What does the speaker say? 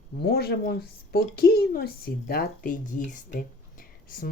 Можемо спокійно сідати їсти.